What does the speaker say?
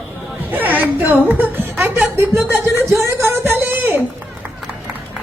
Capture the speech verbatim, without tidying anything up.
একদম একটা বিপ্লব দার জন্য জোরে করতালি।